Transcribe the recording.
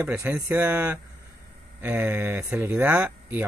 Presencia, celeridad y